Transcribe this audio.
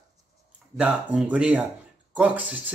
Da Hungria, Kocsis.